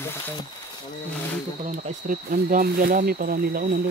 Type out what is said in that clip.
Dito pala naka-street. Ang dami pala nila. Oh, nandun.